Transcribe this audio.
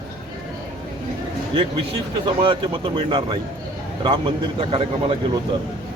एक विशिष्ट समाजाचे मतं मिळणार नाही राम मंदिरच्या कार्यक्रमाला गेलो तर.